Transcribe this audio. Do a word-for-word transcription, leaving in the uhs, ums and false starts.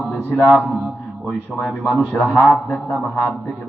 ছিলাম, ওই সময় আমি মানুষের হাত দেখতাম, হাত দেখে।